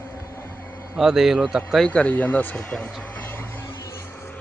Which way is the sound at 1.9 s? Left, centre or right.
Left.